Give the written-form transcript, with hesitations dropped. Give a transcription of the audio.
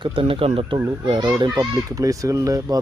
തന്നെ കണ്ടിട്ടുള്ളൂ. വേറെ എവിടെയും പബ്ലിക് പ്ലേസുകളിലെ.